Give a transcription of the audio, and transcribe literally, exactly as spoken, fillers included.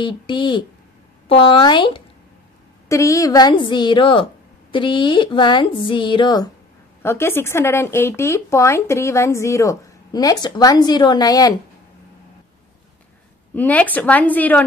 Eighty point three one zero three one zero. Okay, six hundred and eighty point three one zero. Next one zero nine. Next one zero.